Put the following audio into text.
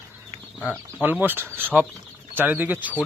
Almost সব চারিদিকে।